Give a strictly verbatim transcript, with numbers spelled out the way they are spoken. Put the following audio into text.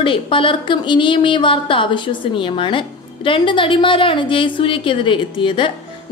പലർക്കും ഇനിയും ഈ വാർത്ത അവിശ്വസനീയമാണ്. രണ്ട് നടിമാരാണ് ജയസൂര്യക്കെതിരെ എത്തിയത്.